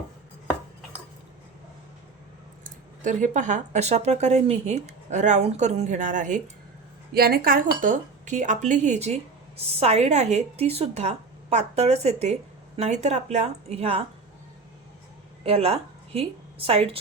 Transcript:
तर हे पहा, अशा प्रकारे मी ही राऊंड करून घेणार आहे. याने काय होतं की आपली ही जी साईड आहे ती सुद्धा पातळच येते, नाहीतर आपल्या याला ही साईडची.